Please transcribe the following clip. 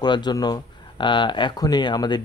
করার জন্য এখনই আমাদের।